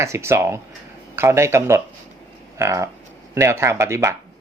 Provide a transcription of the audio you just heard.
52 เขาได้กำหนด แนวทางปฏิบัติ